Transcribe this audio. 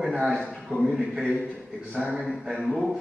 Organized to communicate, examine, and look